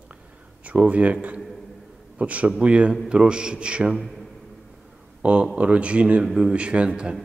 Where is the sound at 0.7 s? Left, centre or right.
Right.